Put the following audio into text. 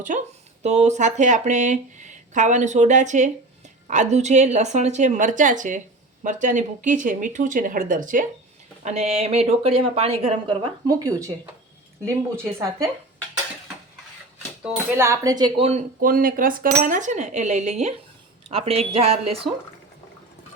છો. તો સાથે આપણે ખાવાનું સોડા છે, આદું છે, લસણ છે, મરચાં છે, મરચાંની ભૂકી છે, મીઠું છે ને હળદર છે. અને મેં ઢોકળિયામાં પાણી ગરમ કરવા મૂક્યું છે. લીંબુ છે સાથે. તો પહેલાં આપણે જે કોનને ક્રશ કરવાના છે ને એ લઈ લઈએ. આપણે એક જાર લેશું.